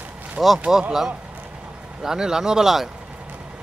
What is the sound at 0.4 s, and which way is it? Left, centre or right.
Speech, right.